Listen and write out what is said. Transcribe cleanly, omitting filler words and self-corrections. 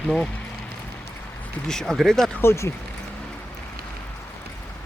No, tu gdzieś agregat chodzi.